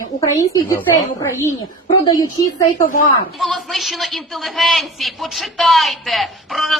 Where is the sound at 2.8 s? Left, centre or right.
Left.